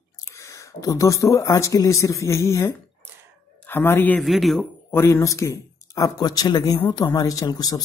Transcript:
तो दोस्तों, आज के लिए सिर्फ यही है। हमारी ये वीडियो और ये नुस्खे आपको अच्छे लगे हों तो हमारे चैनल को सब्सक्राइब।